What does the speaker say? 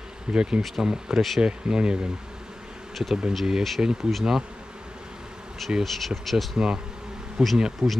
W jakimś tam okresie, no nie wiem, czy to będzie jesień późna, czy jeszcze wczesna, późna.